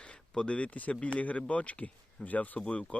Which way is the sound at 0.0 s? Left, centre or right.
Left.